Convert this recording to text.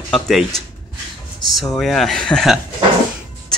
Update. So yeah.